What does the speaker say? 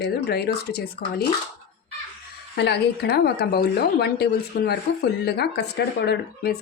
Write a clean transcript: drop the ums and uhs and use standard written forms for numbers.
లేదు, dry roast చేసుకోవాలి. అలాగే ఇక్కడ ఒక బౌల్లో 1 టేబుల్ స్పూన్ వరకు ఫుల్గా కస్టర్డ్ పౌడర్.